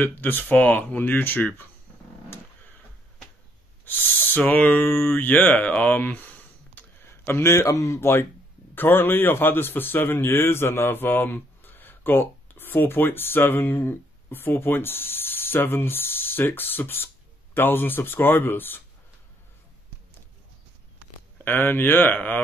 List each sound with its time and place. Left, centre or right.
0.0 s speech: left
3.8 s speech: left
5.6 s speech: left
7.2 s speech: left
8.7 s a man's voice: left
21.5 s speech: left
22.1 s speech: left